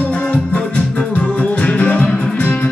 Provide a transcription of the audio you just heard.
버리고.